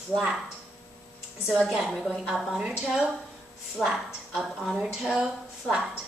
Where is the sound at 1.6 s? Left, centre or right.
Centre.